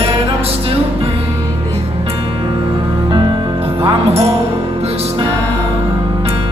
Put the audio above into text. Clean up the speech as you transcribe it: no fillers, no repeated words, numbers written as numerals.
I'm still breathing. Oh, I'm hopeless now.